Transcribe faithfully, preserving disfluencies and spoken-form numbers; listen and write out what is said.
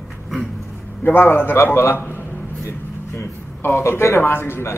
Gak apa-apa lah. Apa lah. Hmm. Oke. Oh, kita udah masuk situ. Nah,